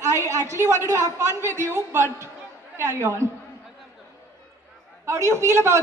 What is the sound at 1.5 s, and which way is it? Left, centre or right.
Speech, left.